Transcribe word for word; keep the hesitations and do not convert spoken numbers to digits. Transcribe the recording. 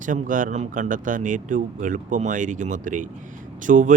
കാരണം കണ്ടെത്താൻ ഏറ്റവും എളുപ്പമായിരിക്കുമത്രേ. ചൊവ്വ.